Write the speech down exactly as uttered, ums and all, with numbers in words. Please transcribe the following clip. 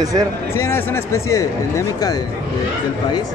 Ser. Sí, no, es una especie endémica de, de, del país.